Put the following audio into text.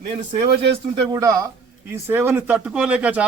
నేను సేవ చేస్తుంటే కూడా ఈ సేవను తట్టుకోలేక.